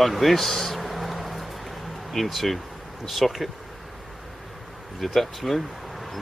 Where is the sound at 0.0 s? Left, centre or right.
Centre.